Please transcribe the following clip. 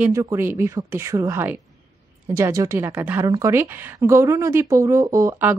কেন্দ্র করে বিভক্তি শুরু হয়, যা জটিল আকার ধারণ করে। গৌরনদী পৌর ও।